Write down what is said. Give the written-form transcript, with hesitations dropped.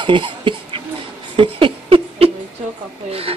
Nimechoka kweli.